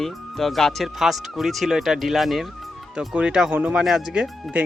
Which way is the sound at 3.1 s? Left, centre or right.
Centre.